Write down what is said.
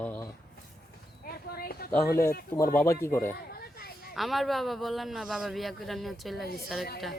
তাহলে তোমার বাবা কি করে? আমার বাবা বললাম না, বাবা বিয়া করে নিয়ে চলে গেছে আরেকটা।